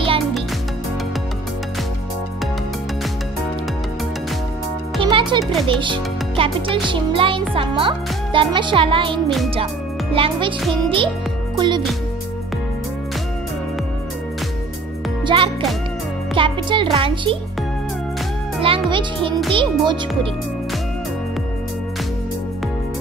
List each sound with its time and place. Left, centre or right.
5.0 s music: centre
5.4 s speech: centre
5.7 s a child's voice: centre
11.5 s music: centre
15.2 s music: centre
16.3 s a child's voice: centre
18.6 s a child's voice: centre